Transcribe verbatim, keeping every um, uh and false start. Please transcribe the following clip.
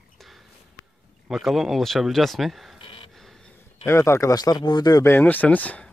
Bakalım ulaşabileceğiz mi? Evet arkadaşlar, bu videoyu beğenirseniz